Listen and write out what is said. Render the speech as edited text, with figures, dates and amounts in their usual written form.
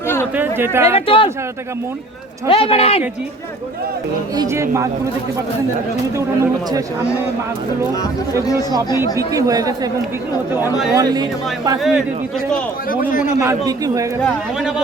হতে যেটা 24,000 টাকা মন, 600 টাকা কেজি। এই যে মাছগুলো দেখতে পাচ্ছেন ঝুড়িতে ওঠানো হচ্ছে, সামনে মাছগুলো এগুলো সবই বিক্রি হয়ে গেছে এবং বিক্রি হতে অনলি 5 মিনিটের ভিতরে মনে মনে মাছ বিক্রি হয়ে গেছে।